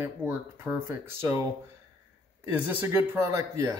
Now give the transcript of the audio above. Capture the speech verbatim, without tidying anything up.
It worked perfect. So is this a good product? Yes.